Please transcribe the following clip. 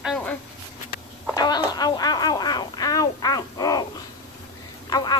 Ow, ow, ow, ow, ow, ow, ow, ow, ow, ow, ow.